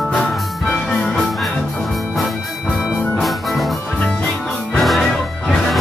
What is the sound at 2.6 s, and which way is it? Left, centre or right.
Music, centre.